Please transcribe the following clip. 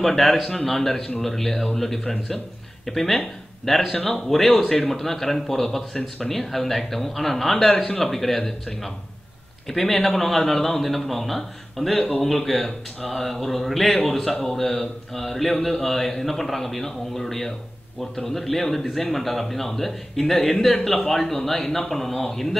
Directional நான் direction உள்ள relay உள்ள டிஃப்ரென்ஸு. எப்பயுமே டைரக்ஷன்லாம் ஒரே ஒரு சைடு மட்டும் தான் கரண்ட் போகிறத பார்த்து சென்ஸ் பண்ணி அது வந்து ஆக்ட் ஆகும். ஆனால் நான் டைரக்ஷனல் அப்படி கிடையாது, சரிங்களா? எப்பயுமே என்ன பண்ணுவாங்க, அதனால தான் வந்து என்ன பண்ணுவாங்கன்னா வந்து உங்களுக்கு ஒரு ரிலே ஒரு ரிலே வந்து என்ன பண்ணுறாங்க அப்படின்னா, உங்களுடைய ஒருத்தர் வந்து ரிலே வந்து டிசைன் பண்ணுறாரு அப்படின்னா வந்து இந்த எந்த இடத்துல ஃபால்ட் வந்தால் என்ன பண்ணணும், எந்த